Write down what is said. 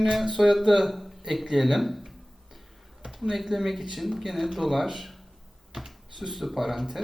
Soyadı ekleyelim. Bunu eklemek için gene dolar süslü parantez.